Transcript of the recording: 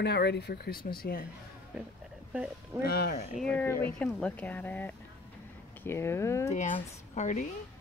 We're not ready for Christmas yet. But we're here. We can look at it. Cute. Dance party.